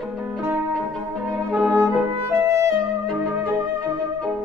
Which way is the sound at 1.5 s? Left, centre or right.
Right.